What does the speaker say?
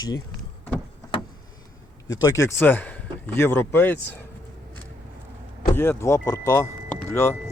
І так як це європейць, є два порта для